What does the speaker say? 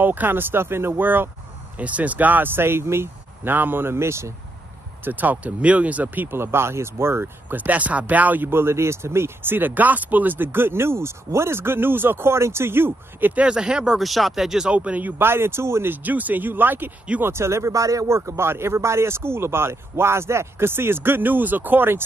All kind of stuff in the world. And since God saved me, now I'm on a mission to talk to millions of people about his word, because that's how valuable it is to me. See, the gospel is the good news. What is good news according to you? If there's a hamburger shop that just opened and you bite into it and it's juicy and you like it, you're going to tell everybody at work about it, everybody at school about it. Why is that? Because see, it's good news according to